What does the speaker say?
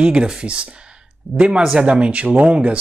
Epígrafes demasiadamente longas.